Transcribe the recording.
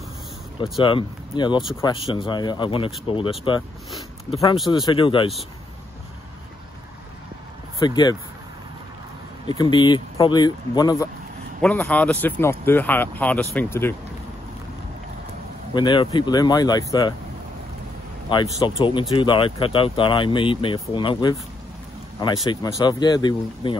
But yeah, lots of questions. I want to explore this, but the premise of this video, guys, forgive. It can be probably one of the hardest, if not the hardest thing to do. When there are people in my life that I've stopped talking to, that I've cut out, that I may have fallen out with, and I say to myself, yeah, they will, you know,